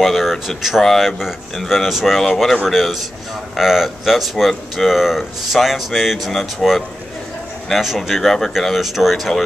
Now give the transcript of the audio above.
Whether it's a tribe in Venezuela, whatever it is, that's what science needs, and that's what National Geographic and other storytellers.